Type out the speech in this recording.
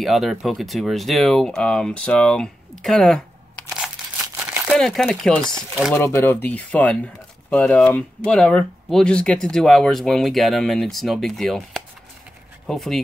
other Poketubers do. So kind of kills a little bit of the fun, but whatever. We'll just get to do ours when we get them, and it's no big deal. Hopefully you